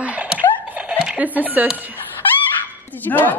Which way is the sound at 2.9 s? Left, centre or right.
Left.